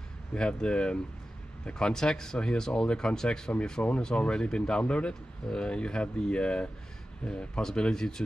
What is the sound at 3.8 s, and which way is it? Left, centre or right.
Speech, left.